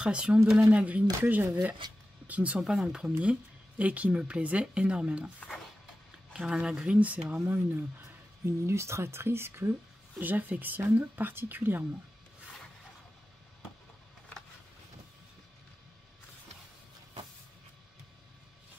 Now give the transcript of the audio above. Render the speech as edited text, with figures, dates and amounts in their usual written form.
De Lana Green que j'avais, qui ne sont pas dans le premier et qui me plaisaient énormément. Car Lana Green, c'est vraiment une illustratrice que j'affectionne particulièrement.